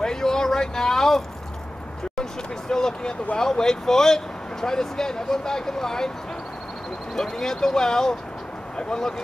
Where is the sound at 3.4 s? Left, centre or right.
Centre.